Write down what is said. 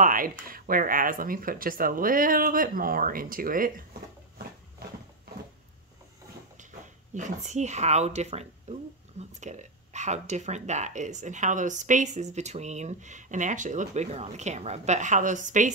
Whereas, let me put just a little bit more into it. You can see how different, ooh, let's get it, how different that is and how those spaces between, and they actually look bigger on the camera, but how those spaces